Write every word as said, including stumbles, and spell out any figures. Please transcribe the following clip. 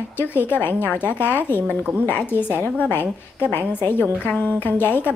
Trước khi các bạn nhồi chả cá thì mình cũng đã chia sẻ với các bạn, các bạn sẽ dùng khăn khăn giấy các.